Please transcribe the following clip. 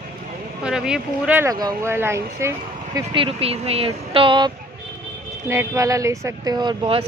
और अब ये पूरा लगा हुआ है लाइन से। 50 रुपीज़ में ये टॉप नेट वाला ले सकते हो। और बहुत।